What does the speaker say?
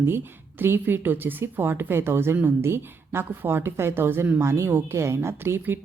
3 feet వచ్చేసి 45,000 ఉంది. నాకు 45,000 మనీ ఓకే అయినా 3 ఫీట్.